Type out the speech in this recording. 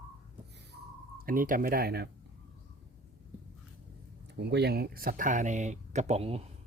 อันนี้จำไม่ได้นะครับ ผมก็ยังศรัทธาในกระป๋อง